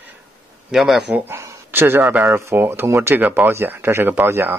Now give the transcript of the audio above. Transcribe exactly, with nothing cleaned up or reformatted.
两百伏，这是二百二十伏，通过这个保险，这是个保险啊。